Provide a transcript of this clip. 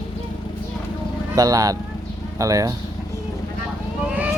ตลาด อะไรนะ